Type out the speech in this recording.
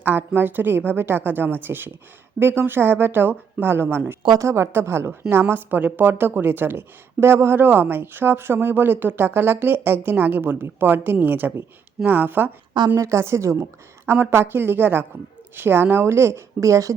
8 মাস ধরে এভাবে টাকা জমাচ্ছে সে। বেগম সাহেবাটাও ভালো মানুষ, কথাবার্তা ভালো, নামাজ পড়ে, পর্দা করে চলে, ব্যবহারও অমায়িক। সব সময় বলে, তোর টাকা লাগলে একদিন আগে বলবি, পরদিন নিয়ে যাবি। না আফা, আমনের কাছে জমুক, আমার পাখির লিগা রাখুম। শিয়ানা হলে বিয়া।